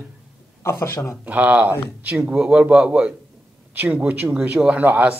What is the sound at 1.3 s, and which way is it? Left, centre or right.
A man's voice, centre.